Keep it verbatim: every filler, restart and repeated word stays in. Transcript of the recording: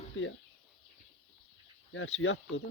Ya. Gerçi yattı o da.